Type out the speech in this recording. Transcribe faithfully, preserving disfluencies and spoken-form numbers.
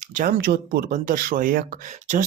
જામજોધપુર પંદરસો એક. જસ.